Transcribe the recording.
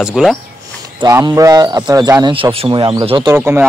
গাছগুলা। তো আমরা, আপনারা জানেন সবসময় আমরা যত রকমের